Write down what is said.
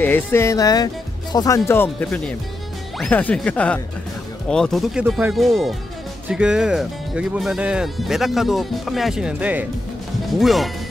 SNR 서산점 대표님 안녕하십니까. 네, 도둑게도 팔고 지금 여기 보면은 메다카도 판매하시는데 뭐야?